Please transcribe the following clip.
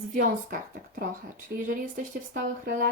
Związkach tak trochę. Czyli jeżeli jesteście w stałych relacjach,